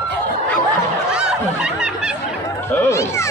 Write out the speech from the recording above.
Oh.